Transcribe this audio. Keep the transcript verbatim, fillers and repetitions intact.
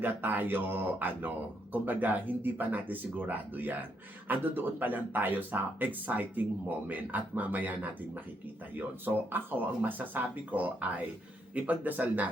Tayo, ano, kumbaga, hindi pa natin sigurado yan. Ando doon pa lang tayo sa exciting moment at mamaya natin makikita yon. So, ako, ang masasabi ko ay ipagdasal natin.